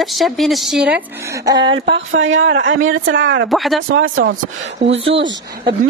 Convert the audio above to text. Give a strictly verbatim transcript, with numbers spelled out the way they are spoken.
شابين الشيرات. آه البارفان يارا اميره العرب وحده soixante وزوج.